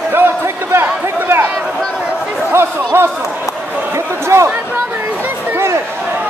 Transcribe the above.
No, take the back, take the back. Hustle, hustle. Get the choke. My brother and sister. Finish.